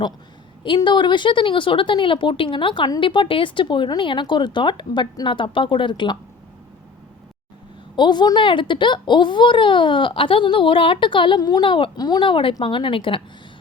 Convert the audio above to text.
இந்த ஒரு விஷயத்தை நீங்கள் சுடு தண்ணியில் போட்டிங்கன்னா கண்டிப்பாக டேஸ்ட்டு போயிடும்னு எனக்கு ஒரு தாட். பட் நான் தப்பாக கூட இருக்கலாம். ஒவ்வொன்றா எடுத்துகிட்டு ஒவ்வொரு, அதாவது வந்து ஒரு ஆட்டுக்காலை மூணாக உடைப்பாங்கன்னு நினைக்கிறேன்.